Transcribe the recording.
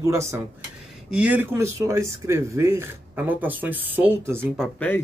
E ele começou a escrever anotações soltas em papéis.